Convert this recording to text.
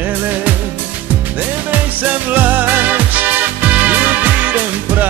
Mele, de nei sem lași, iubire în.